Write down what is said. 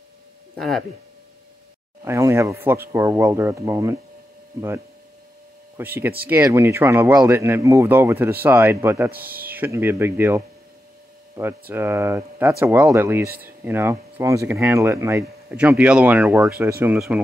Not happy. I only have a Fluxcore welder at the moment, but of course you get scared when you're trying to weld it and it moved over to the side, but that shouldn't be a big deal. But that's a weld at least, you know, as long as it can handle it. And I jumped the other one and it works, so I assume this one